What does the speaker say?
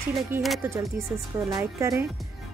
अच्छी लगी है तो जल्दी से इसको लाइक करें।